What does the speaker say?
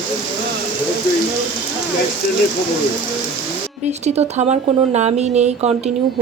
বৃষ্টি তো থামার কোনো নামই নেই, কন্টিনিউ।